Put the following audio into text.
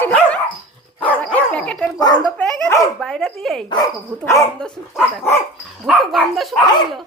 তোরা কি প্যাকেটের গন্ধ পেয়ে গেছিস বাইরে দিয়েই? দেখো ভুতু গন্ধ শুকছে, দেখো ভুতু গন্ধ শুকে নিল।